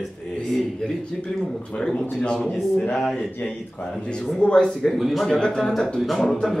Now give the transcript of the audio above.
Yari ikipe iri mu mutuku, ariko Umukinnyi wa kugeza ubu ngubu Bugesera yagiye yitwara neza. Kugeza ubu ngubu AS Kigali ku Ubwo ni mwanya wa gatandatu 16 kuri n'amanota.